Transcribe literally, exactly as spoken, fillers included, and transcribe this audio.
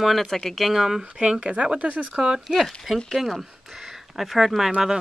One, it's like a gingham pink. Is that what this is called? Yeah, pink gingham. I've heard my mother